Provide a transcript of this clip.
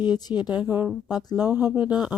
দিয়েছি, এটা এখন পাতলাও হবে না।